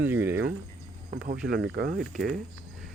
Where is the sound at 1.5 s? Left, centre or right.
Right.